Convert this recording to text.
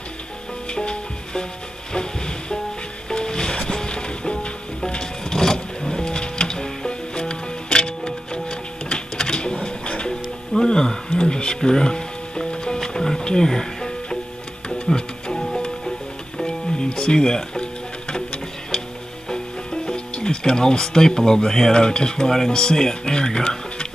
Oh yeah, there's a screw right there. Huh. You can see that. It's got an old staple over the head of it, that's why I didn't see it. There we go.